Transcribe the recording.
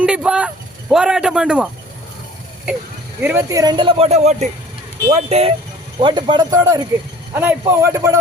கண்டிப்பா போராட்டம் பண்ணுவோம். 22 போட்ட ஓட்டு ஓட்டு ஓட்டு படத்தோட இருக்கு. ஆனா இப்போ ஓட்டு போட.